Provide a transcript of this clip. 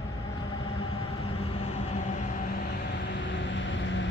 (no speech)